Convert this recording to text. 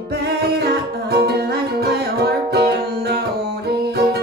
Bag it up, you like the way I work it, no.